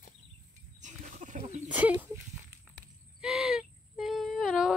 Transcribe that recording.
Pero.